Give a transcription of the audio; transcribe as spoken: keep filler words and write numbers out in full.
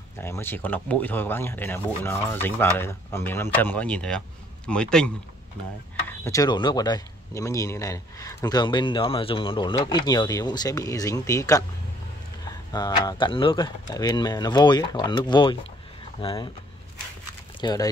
Đấy, mới chỉ có nọc bụi thôi các bác nhé. Đây là bụi nó dính vào đây thôi. Còn miếng nam châm các bác nhìn thấy không? Mới tinh. Đấy, nó chưa đổ nước vào đây. Nhưng mà nhìn như này, này. Thường thường bên đó mà dùng nó đổ nước ít nhiều thì nó cũng sẽ bị dính tí cặn, à, cặn nước ấy, tại bên nó vôi ấy, gọi là nước vôi. Đấy. Chứ ở đây.